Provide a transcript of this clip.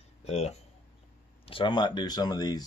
So I might do some of these.